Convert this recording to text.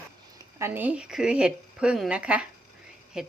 อันนี้คือเห็ดผึ้งนะคะ เห็ด